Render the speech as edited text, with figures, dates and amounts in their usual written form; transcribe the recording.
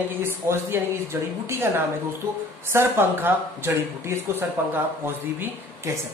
कि इस औषधि यानी कि इस जड़ी बूटी का नाम है दोस्तों सरपंखा जड़ी बूटी। इसको सरपंखा आप औषधि भी कह सकते हैं।